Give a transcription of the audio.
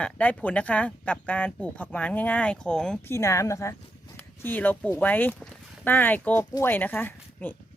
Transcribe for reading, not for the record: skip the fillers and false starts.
ได้ผลนะคะกับการปลูกผักหวานง่าย ๆ ของพี่น้ำนะคะ ที่เราปลูกไว้ใต้กอกล้วยนะคะ นี่